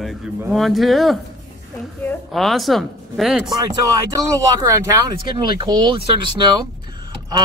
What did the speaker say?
Thank you, man. 1, 2. Thank you. Awesome. Thanks. All right, so I did a little walk around town. It's getting really cold. It's starting to snow.